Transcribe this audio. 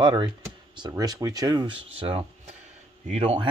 Lottery. It's the risk we choose. So you don't